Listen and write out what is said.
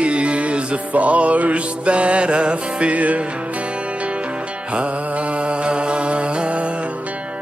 Is a force that I fear. Ah.